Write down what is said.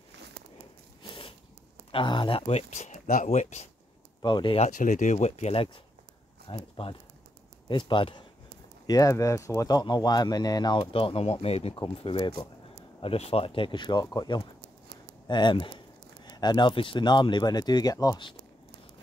Ah, that whips. That whips. Bro, they actually do whip your legs. And it's bad. It's bad. Yeah, so I don't know why I'm in here now. I don't know what made me come through here, but I just thought I'd take a shortcut, yo. And obviously normally when I do get lost,